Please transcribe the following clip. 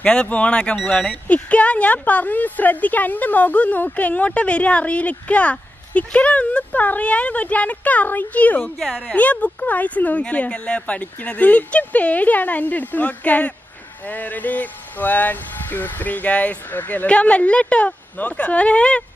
ഓണാക്കാൻ പോവാണ്. ഇക്ക ഞാൻ പറഞ്ഞു ശ്രദ്ധിക്ക, എന്റെ മുഖം നോക്ക്, എങ്ങോട്ടാ വരിക അറിയില്ല. ഇക്ക ഇക്കനൊന്നും പറയാനും പറ്റില്ല, എനക്കറിയോ? നീ ആ ബുക്ക് വായിച്ചു നോക്കിയ? പഠിക്കണത്. എനിക്ക് പേടിയാണ് എന്റെ അടുത്ത് നിക്കാൻ. Ready, 1 2 3 guys. Okay, ഇക്ക മെല്ലട്ടോ. നോക്കാം.